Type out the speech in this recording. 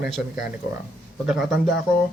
Sa mekaniko. Pagkakatanda ko,